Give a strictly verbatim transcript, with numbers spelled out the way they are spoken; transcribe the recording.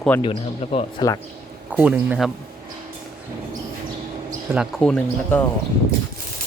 ควรอยู่นะครับ แล้วก็สลักคู่หนึ่งนะครับ สลักคู่หนึ่งแล้วก็